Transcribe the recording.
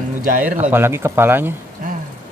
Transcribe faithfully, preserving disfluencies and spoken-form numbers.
Mujair lagi. Apalagi kepalanya. Ah.